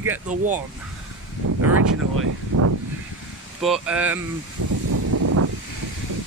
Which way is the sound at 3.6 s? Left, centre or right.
Centre.